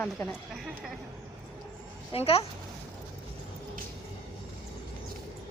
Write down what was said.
అందుకనే. ఇంకా.